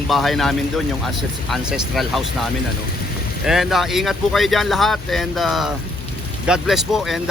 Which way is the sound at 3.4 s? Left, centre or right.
Centre.